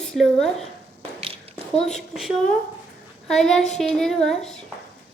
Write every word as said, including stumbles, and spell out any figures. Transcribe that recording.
Silahı var. Kol çıkmış ama hala şeyleri var.